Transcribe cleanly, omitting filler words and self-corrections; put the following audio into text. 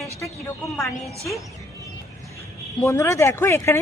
পেস্টটা কীরকম বানিয়েছি। বন্ধুরা দেখো, এখানে।